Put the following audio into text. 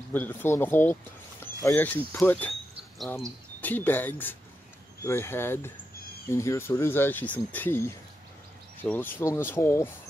Ready to fill in the hole. I actually put tea bags that I had in here, so it is actually some tea. So let's fill in this hole.